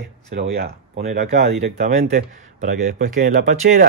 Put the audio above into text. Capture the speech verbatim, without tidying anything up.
Se lo voy a poner acá directamente para que después quede en la pachera.